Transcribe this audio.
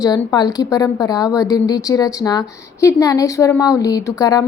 पालखी परंपरा व दिंडीची रचना ही ज्ञानेश्वर माऊली, तुकाराम.